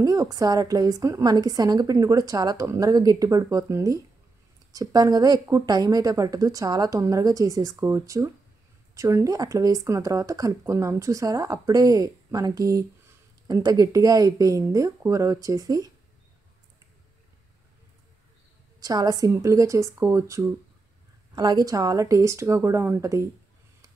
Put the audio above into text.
ఒకసారి అట్లా వేసుకుని మనకి శనగపిండి కూడా చాలా తొందరగా గట్టిపడిపోతుంది. చెప్పాను కదా ఎక్కువ టైం అయితే పట్టదు, చాలా తొందరగా చేసేసుకోవచ్చు. చూడండి అట్లా వేసుకున్న తర్వాత కలుపుకుందాం. చూసారా అప్పుడే మనకి ఎంత గట్టిగా అయిపోయింది కూర వచ్చేసి. చాలా సింపుల్గా చేసుకోవచ్చు, అలాగే చాలా టేస్ట్గా కూడా ఉంటుంది.